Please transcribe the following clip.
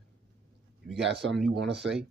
If you got something you want to say,